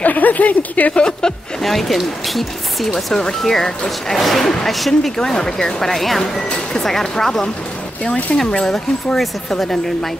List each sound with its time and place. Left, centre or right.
0.0 s speech: left
0.9 s speech: left
1.6 s speech: centre
3.4 s speech: centre
5.1 s speech: centre